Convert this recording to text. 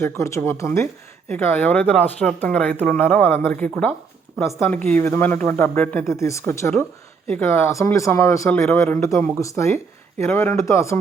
చేకూర్చబోతుంది. ఇక ఎవరైతే రాష్ట్ర వ్యాప్తంగా రైతులు ఉన్నారో వారందరికీ కూడా ప్రస్తుతానికి ఈ విధమైనటువంటి అప్డేట్ని అయితే తీసుకొచ్చారు. ఇక అసెంబ్లీ సమావేశాలు 22తో ముగుస్తాయి. 22తో అసెంబ్లీ.